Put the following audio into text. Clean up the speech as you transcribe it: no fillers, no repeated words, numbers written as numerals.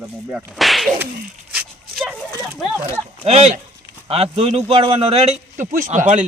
હું બેઠો. એ હાથ ધોઈને ઉપાડવાનો, રેડી? તો પુષ્પા. ભાળી.